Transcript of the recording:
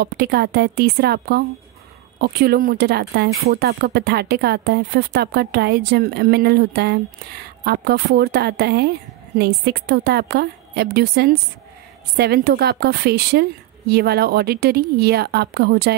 Optic आता है, तीसरा आपका ऑक्यूलोमोटर आता है, फोर्थ आपका पैथेटिक आता है, फिफ्थ आपका ट्राइजेमिनल होता है, आपका फोर्थ आता है, नहीं सिक्स्थ होता है आपका एब्ड्यूसेंस, सेवेंथ होगा आपका फेशियल, ये वाला ऑडिटरी, ये आपका हो जाएगा।